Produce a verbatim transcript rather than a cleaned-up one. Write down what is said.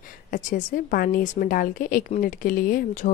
अच्छे से पानी इसमें डाल के एक मिनट के लिए हम छोड़।